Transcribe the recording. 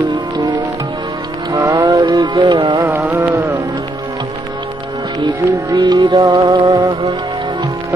हार गया, फिर भी राह।